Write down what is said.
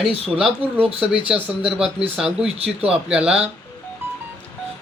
आणि सोलापूर लोकसभेच्या संदर्भात मी सांगू इच्छितो आपल्याला.